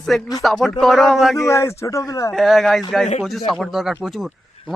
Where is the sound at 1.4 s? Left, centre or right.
Left.